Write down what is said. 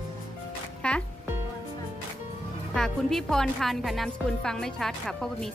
คะ ค่ะคุณพี่พรพันธ์ค่ะนามสกุลฟังไม่ชัดค่ะเพราะว่ามี